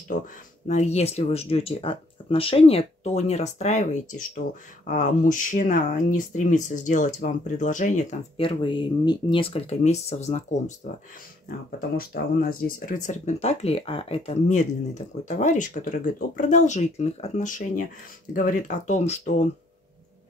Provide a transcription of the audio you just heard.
Что если вы ждете отношения, то не расстраивайтесь, что мужчина не стремится сделать вам предложение там в первые несколько месяцев знакомства. Потому что у нас здесь рыцарь Пентаклей, а это медленный такой товарищ, который говорит о продолжительных отношениях, говорит о том, что